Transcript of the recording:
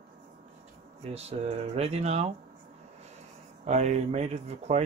Is ready now. I made it quite